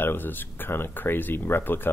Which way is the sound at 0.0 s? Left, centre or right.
Left.